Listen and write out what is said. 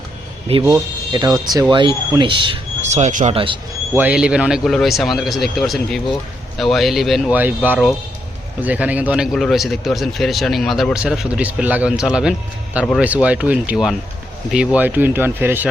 Vivo, এটা হচ্ছে Y19, 6/128। Y11 অনেকগুলো রয়েছে আমাদের কাছে, দেখতে পাচ্ছেন। ভিভো Y11, Y12, যেখানে কিন্তু অনেকগুলো রয়েছে, দেখতে পাচ্ছেন। Fresh running motherboard setup, শুধু ডিসপ্লে লাগাবেন, চালাবেন। তারপর রয়েছে Y21, Vivo Y21 fresh.